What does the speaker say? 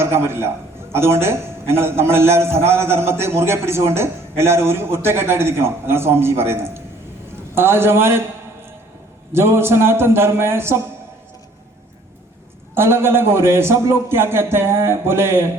തകർക്കാൻ പറ്റില്ല. അതുകൊണ്ട് നമ്മളെല്ലാവരും സനാതന ധർമ്മത്തെ മുറുകെ പിടിച്ചുകൊണ്ട് എല്ലാവരും ഒരു ഒറ്റക്കെട്ടായിട്ട് നിൽക്കണം. അതാണ് സ്വാമിജി പറയുന്നത്. आज हमारे जो सनातन धर्म है सब अलग अलग हो रहे हैं। सब लोग क्या कहते हैं, बोले।